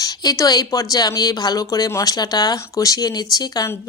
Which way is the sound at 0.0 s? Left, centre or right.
Left.